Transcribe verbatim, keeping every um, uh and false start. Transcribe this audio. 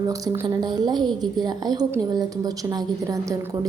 Vlogs in Kannada. ಎಲ್ಲ ಹೇಗಿದ್ದೀರಾ? I hope ನೀವೆಲ್ಲ ತುಂಬ ಚೆನ್ನಾಗಿದ್ದೀರಾ ಅಂತ ಅಂದ್ಕೊಂಡು.